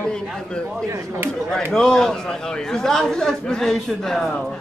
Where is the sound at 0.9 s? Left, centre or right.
Right.